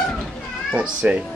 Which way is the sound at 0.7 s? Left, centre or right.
Centre.